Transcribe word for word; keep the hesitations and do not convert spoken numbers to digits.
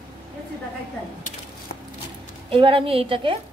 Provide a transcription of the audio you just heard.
এবার আমি এইটাকে।